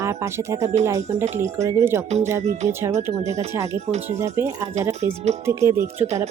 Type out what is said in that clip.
আর পাশে থাকা বেল আইকনটা ক্লিক করে দেবে, যখন যা ভিডিও ছাড়বো তোমাদের কাছে আগে পৌঁছে যাবে। আর যারা ফেসবুক থেকে দেখছো তারা